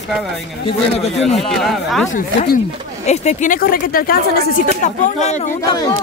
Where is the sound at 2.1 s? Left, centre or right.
Left.